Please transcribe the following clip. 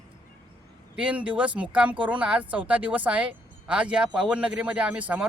3 दिवस मुक्काम करून आज चौथा दिवस आहे. आज या पावन नगरीमध्ये आम्ही समारोप.